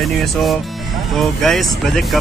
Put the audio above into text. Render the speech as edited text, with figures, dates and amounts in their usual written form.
Anyway, so guys, bojek.